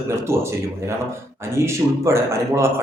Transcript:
നിർത്തുക ശരിക്കും പറഞ്ഞാൽ. കാരണം അനീഷ് ഉൾപ്പെടെ അനുമോൾ.